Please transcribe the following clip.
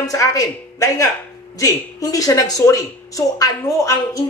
Sa akin. Dahil nga, Jay, hindi siya nag-sorry. So ano ang